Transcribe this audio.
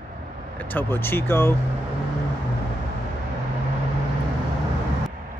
A Topo Chico.